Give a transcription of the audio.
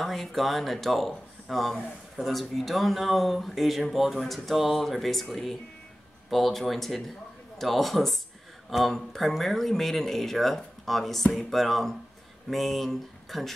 Finally, I've gotten a doll. For those of you who don't know, Asian ball jointed dolls are basically ball jointed dolls. Primarily made in Asia, obviously, but main country.